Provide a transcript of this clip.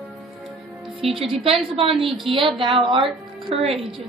The future depends upon thee, Kia. Thou art courageous.